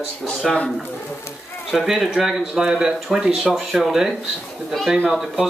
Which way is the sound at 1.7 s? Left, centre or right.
Centre.